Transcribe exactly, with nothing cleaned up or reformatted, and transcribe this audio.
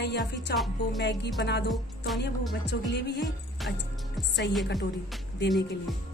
या फिर वो मैगी बना दो तो नहीं, वो बच्चों के लिए भी ये सही है कटोरी देने के लिए।